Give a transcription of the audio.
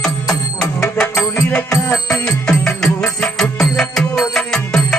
ஊத குளிர காத்து நெஞ்சில் ஊசி குத்துற போது.